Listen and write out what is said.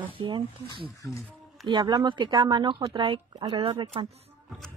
200. Y hablamos que cada manojo trae alrededor de cuántos.